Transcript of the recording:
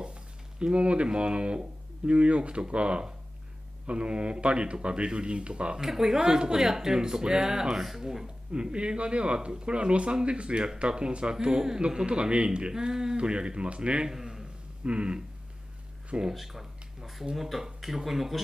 今までもニューヨークとかパリとかベルリンとか、結構いろんなとこでやってるんですね。はい。すごい。うん、映画ではあとこれはロサンゼルスでやったコンサートのことがメインで取り上げてますね。うん、そう。確かに。まあ、そう思ったら記録に残し